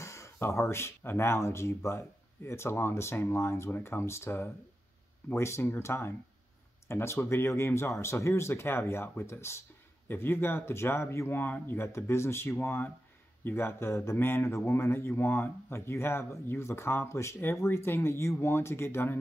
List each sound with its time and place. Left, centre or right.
0.0 s a man's voice: left